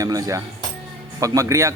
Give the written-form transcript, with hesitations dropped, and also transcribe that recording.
Mo lang siya. Pag mag-react.